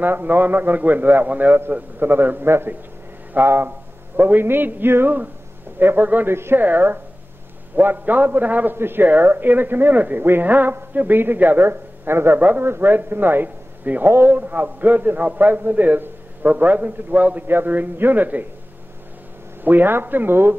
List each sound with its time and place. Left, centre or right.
0.0 s a man's voice: right
2.4 s a man's voice: right
6.3 s speech: right
6.6 s a man's voice: right
8.7 s a man's voice: right
12.4 s a man's voice: right
12.6 s a man's voice: right
19.6 s a man's voice: right